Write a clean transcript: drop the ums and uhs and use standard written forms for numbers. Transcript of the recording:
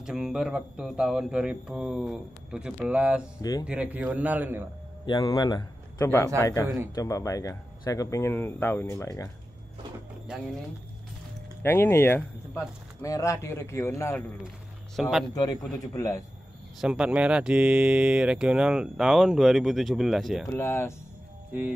Jember waktu tahun 2017 di regional ini, Pak. Yang mana? Coba Pak Eka. Ini. Coba Pak Eka. Saya kepingin tahu ini Pak Eka. Yang ini. Yang ini ya. Sempat merah di regional dulu. Sempat tahun 2017. Sempat merah di regional tahun 2017 ya. 17 di.